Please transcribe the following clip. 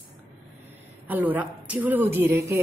Allora, ti volevo dire che